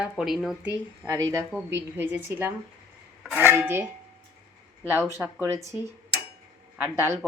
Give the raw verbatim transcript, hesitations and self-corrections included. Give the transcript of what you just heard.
পরিণতি। আর এই দেখো বিট ভেজেছিলাম, আর এই যে লাউ শাক করেছি, আর ডাল।